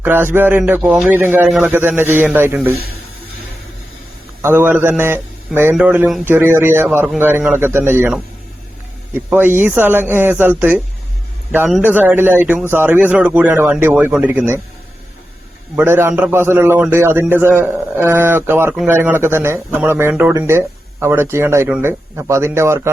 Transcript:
Crash ബാരിന്റെ കോൺക്രീറ്റും കാര്യങ്ങളൊക്കെ തന്നെ ചെയ്യേണ്ടതായിട്ടുണ്ട്. അതുപോലെ തന്നെ മെയിൻ റോഡിലും ചെറിയ ചെറിയ വർക്കും കാര്യങ്ങളൊക്കെ തന്നെ ചെയ്യണം. ഇപ്പോൾ ഈ സ്ഥലത്ത് രണ്ട് സൈഡിലായിട്ടും സർവീസ് റോഡ് കൂടിയാണ് വണ്ടി പോയിക്കൊണ്ടിരിക്കുന്നത്. ഇവിടെ ഒരു അണ്ടർ പാസിലുള്ളതുകൊണ്ട് അതിന്റെ വർക്കും കാര്യങ്ങളൊക്കെ തന്നെ നമ്മുടെ മെയിൻ റോഡിന്റെ അവിടെ ചെയ്യേണ്ടതായിട്ടുണ്ട്. അപ്പൊ അതിന്റെ വർക്കാണ്.